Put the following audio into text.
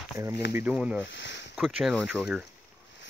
And I'm going to be doing a quick channel intro here.